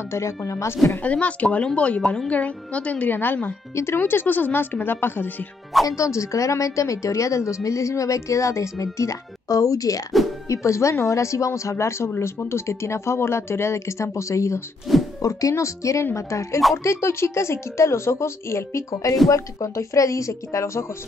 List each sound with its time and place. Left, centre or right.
0.5 s a woman's voice: left
1.0 s a woman's voice: left
3.7 s speech: left
5.9 s a woman's voice: left
10.5 s a woman's voice: left
14.9 s a sound: centre
15.2 s a woman's voice: left